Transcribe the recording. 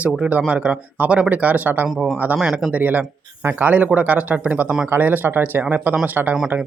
விட்டுட்டு தான் இருக்கிறோம். அப்புறம் எப்படி கார் ஸ்டார்ட் ஆகும் போகும்? அதாம்மா எனக்கும் தெரியல. நான் காலையில் கூட காரை ஸ்டார்ட் பண்ணி பார்த்தோமா, காலையில் ஸ்டார்ட் ஆச்சு. ஆனால் இப்போ தான் ஸ்டார்ட் ஆக மாட்டேங்குது.